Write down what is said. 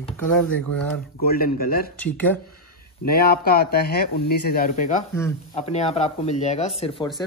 Colour देखो यार, golden colour, ठीक है। नया आपका आता है 19,000 रुपए का, अपने यहाँ पर आपको मिल जाएगा सिर्फ और सिर्फ।